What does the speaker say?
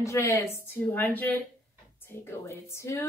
Hundreds, 200, take away 2.